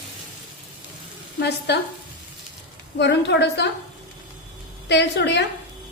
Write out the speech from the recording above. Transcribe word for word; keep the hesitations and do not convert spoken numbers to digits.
मस्त वरून थोडंसं तेल सोडूया.